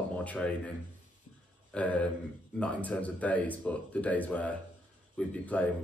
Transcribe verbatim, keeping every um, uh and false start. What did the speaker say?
More training, um, not in terms of days, but the days where we'd be playing.